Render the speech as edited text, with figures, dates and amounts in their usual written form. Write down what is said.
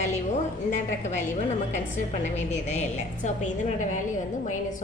வேல்யூவோ இந்தாண்ட இருக்க வேல்யூவோ நம்ம கன்சிடர் பண்ண வேண்டியதே இல்லை. ஸோ அப்போ இதனோட வேல்யூ வந்து மைனஸ்.